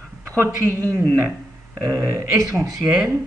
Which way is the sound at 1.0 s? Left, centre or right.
Right.